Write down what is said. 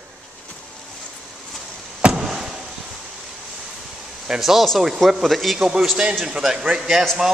And it's also equipped with an EcoBoost engine for that great gas mileage.